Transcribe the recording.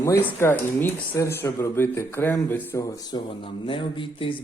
Миска і міксер, щоб робити крем, без цього всього нам не обійтись.